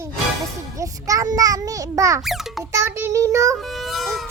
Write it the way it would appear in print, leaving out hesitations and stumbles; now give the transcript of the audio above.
Basig scam na mi ba? Bitaw din nino.